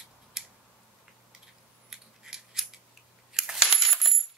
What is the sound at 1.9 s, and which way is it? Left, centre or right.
Scissors, centre.